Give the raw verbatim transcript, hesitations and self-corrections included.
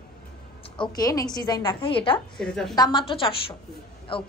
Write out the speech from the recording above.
ওকে, next design দেখাই। এটা দাম মাত্র চারশো। ওকে।